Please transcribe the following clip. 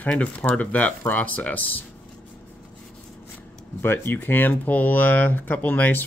Kind of part of that process. But you can pull a couple nice